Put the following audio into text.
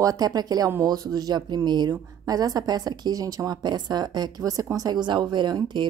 Ou até para aquele almoço do dia primeiro. Mas essa peça aqui, gente, é uma peça que você consegue usar o verão inteiro.